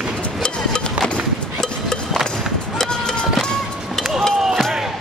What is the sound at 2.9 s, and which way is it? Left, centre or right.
Music, centre.